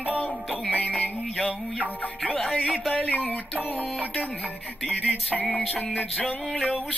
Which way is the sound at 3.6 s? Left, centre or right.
Left.